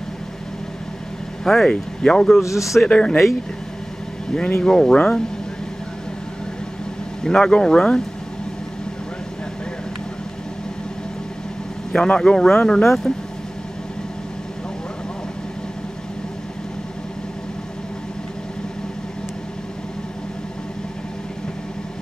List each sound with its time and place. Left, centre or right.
1.4 s speech: centre
2.4 s speech: left
2.9 s speech: centre
4.3 s speech: centre
7.2 s speech: centre
11.9 s speech: centre